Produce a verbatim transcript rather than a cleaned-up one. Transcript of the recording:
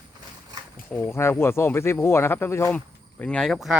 โอ้โหขนาดหัวส้มไปสิบหัวนะครับท่านผู้ชมเป็นไงครับ